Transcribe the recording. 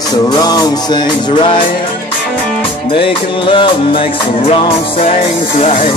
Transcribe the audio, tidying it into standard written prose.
The wrong things right. Making love makes the wrong things right.